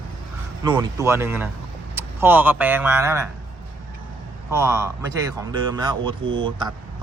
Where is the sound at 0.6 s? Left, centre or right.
Centre.